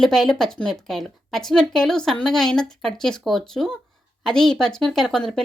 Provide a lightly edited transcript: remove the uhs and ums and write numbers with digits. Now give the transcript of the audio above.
ఉల్లిపాయలు, పచ్చిమిరపకాయలు సన్నగా అయినా కట్ చేసుకోవచ్చు. అది పచ్చిమిరపకాయలు కొందరు.